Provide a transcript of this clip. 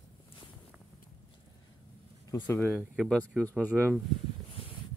Tu sobie kiełbaski usmażyłem.